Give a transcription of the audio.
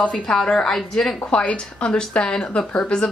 Selfie powder. I didn't quite understand the purpose of